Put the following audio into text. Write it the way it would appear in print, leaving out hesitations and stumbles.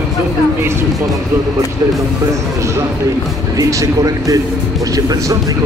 W dobrym miejscu wpadam do numer 4, tam bez żadnej większej korekty, właściwie bez żadnej.